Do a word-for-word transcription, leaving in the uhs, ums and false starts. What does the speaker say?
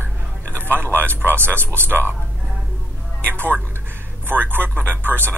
And the finalized process will stop. Important! For equipment and personnel.